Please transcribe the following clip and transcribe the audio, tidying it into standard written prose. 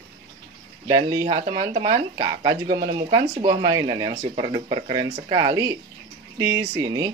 Dan lihat teman-teman, kakak juga menemukan sebuah mainan yang super duper keren sekali. Di sini